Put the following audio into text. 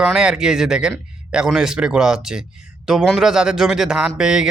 কারণে আর কি এই যে দেখেন এখনও স্প্রে করা হচ্ছে। তো বন্ধুরা, যাদের জমিতে ধান পেয়ে।